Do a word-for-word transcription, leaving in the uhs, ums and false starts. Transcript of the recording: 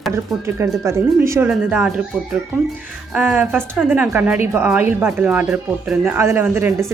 Order போட்டிருக்கிறது பார்த்திங்கன்னா மீஷோலேருந்து தான் ஆர்டர் போட்டிருக்கோம். ஃபஸ்ட்டு வந்து நான் கண்ணாடி oil bottle order போட்டிருந்தேன். அதில் வந்து ரெண்டு.